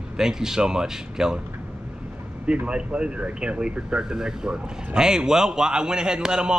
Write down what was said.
Thank you so much, Keller. Dude, my pleasure. I can't wait to start the next one. Hey, well, I went ahead and let them all.